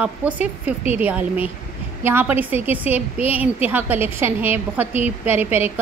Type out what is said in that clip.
आपको सिर्फ 50 रियाल में। यहाँ पर इस तरीके से बेइंतहा कलेक्शन है, बहुत ही प्यारे प्यारे।